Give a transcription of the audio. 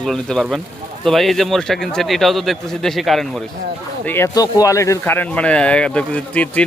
নিতে পারবেন। তো ভাই, এই যে মরিচটা কিনছেন, এটাও তো দেখতেছি দেশি কারেন্ট মরিচ। তো এত কোয়ালিটির কারেন্ট, মানে দেখতেছি।